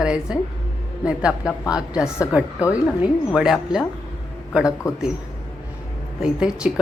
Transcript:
करायचं आहे, नाही तर आपला पाक जास्त घट्ट होईल आणि वड्या आपल्या कडक होतील. तर इथे चिकट.